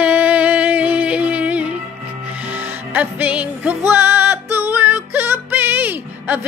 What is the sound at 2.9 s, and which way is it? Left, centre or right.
Music, right.